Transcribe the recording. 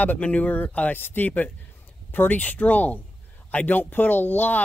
Rabbit manure, I steep it pretty strong. I don't put a lot.